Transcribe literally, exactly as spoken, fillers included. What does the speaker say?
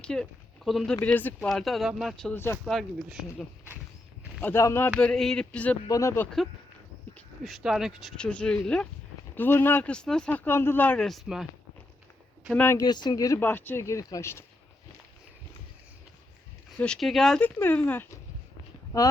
Ki kolumda bilezik vardı. Adamlar çalacaklar gibi düşündüm. Adamlar böyle eğilip bize bana bakıp iki, üç tane küçük çocuğuyla duvarın arkasına saklandılar resmen. Hemen gerisin geri bahçeye geri kaçtım. Köşke geldik mi Enver?